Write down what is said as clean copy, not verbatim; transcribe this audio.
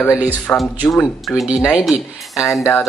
Level is from June 2019, and the